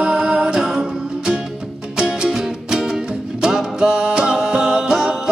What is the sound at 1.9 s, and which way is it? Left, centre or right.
Music, centre.